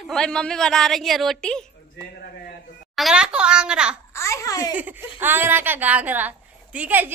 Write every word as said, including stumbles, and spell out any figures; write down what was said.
हमारी मम्मी बना रही है रोटी। आंगरा को आंगरा, आंगरा का गांगरा, ठीक है।